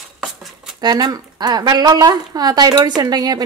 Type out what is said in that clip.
കാരണം വെള്ളമുള്ള തൈര് ഒഴിച്ചിട്ടുണ്ടെങ്കിൽ.